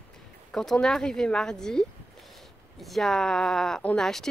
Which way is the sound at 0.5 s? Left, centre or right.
Centre.